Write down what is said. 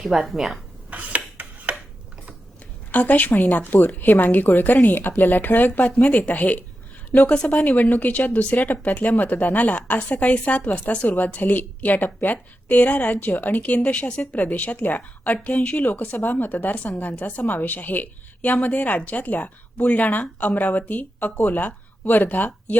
बातम्या. आकाशवाणी नागपूर, हेमांगी कुलकर्णी आपल्याला ठळक बातम्या देत आहे. लोकसभा निवडणुकीच्या दुसऱ्या टप्प्यातल्या मतदानाला आज सकाळी 7 वाजता सुरुवात झाली. या टप्प्यात 13 राज्य आणि केंद्रशासित प्रदेशातल्या 88 लोकसभा मतदारसंघांचा समावेश आहे. यामध्ये राज्यातल्या बुलडाणा, अमरावती, अकोला, वर्धा.